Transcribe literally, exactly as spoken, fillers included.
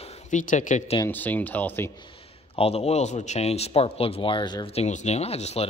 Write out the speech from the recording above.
V TEC kicked in, seemed healthy. All the oils were changed, spark plugs, wires, everything was new. I just let